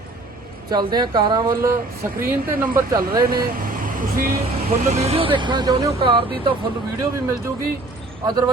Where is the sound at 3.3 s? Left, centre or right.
Right; by 6.2 s centre.